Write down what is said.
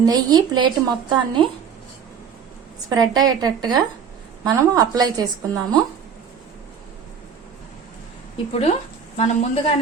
నెయ్యి ప్లేట్ మొత్తాన్ని స్ప్రెడ్ అయ్యేటట్టుగా మనం అప్లై చేసుకుందాము. ఇప్పుడు మనం ముందుగానే